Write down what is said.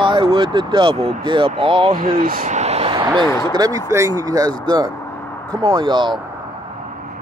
Why would the devil give up all his minions? Look at everything he has done. Come on, y'all.